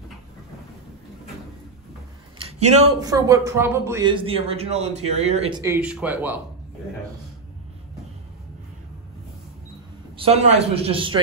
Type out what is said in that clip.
You know, for what probably is the original interior, it's aged quite well. It has. Sunrise was just straight.